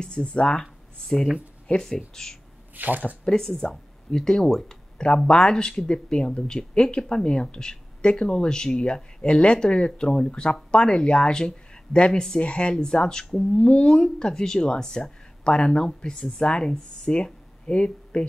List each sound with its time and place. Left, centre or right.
0.0 s speech: centre
1.0 s speech: centre
2.7 s speech: right
3.3 s speech: centre
13.4 s speech: left